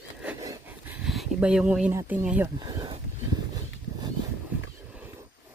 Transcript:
Iba yung way natin ngayon.